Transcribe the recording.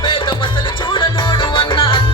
భేదమసలు చూడనోడు అన్న.